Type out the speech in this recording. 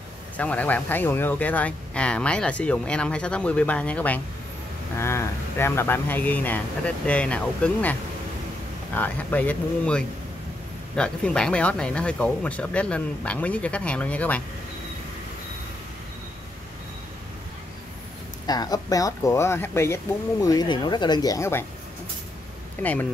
Xong rồi các bạn thấy nguồn ok thôi. Máy là sử dụng E5 2680 V3 nha các bạn. RAM là 32GB nè, SSD nè, ổ cứng nè. Rồi HP Z440. Rồi cái phiên bản BIOS này nó hơi cũ, mình sẽ update lên bản mới nhất cho khách hàng luôn nha các bạn. Up BIOS của HP Z440 thì nó rất là đơn giản các bạn. Cái này mình